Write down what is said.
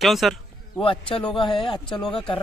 क्यों सर? वो अच्छा लोग है, अच्छा लोग कर।